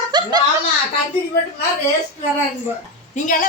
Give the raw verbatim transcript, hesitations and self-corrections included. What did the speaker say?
ஆமா, கத்திரி போட்டு மாதிரி ரேஸ் வராங்க. நீங்க எல்லாம்.